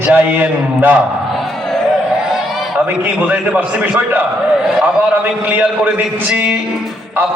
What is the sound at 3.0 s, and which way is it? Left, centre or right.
A man's voice, right.